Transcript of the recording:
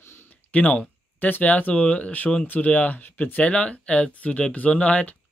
Genau, das wäre so schon zu der Besonderheit.